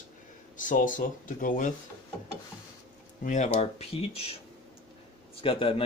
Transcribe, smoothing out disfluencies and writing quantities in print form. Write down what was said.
Salsa to go with. We have our peach. It's got that nice